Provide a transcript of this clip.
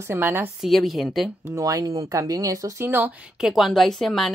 Semanas sigue vigente, no hay ningún cambio en eso, sino que cuando hay semanas